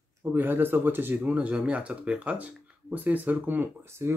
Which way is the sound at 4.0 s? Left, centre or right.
Right.